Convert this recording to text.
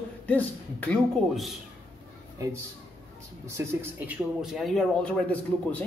This glucose, it's C6H12O6, and you have also read this glucose.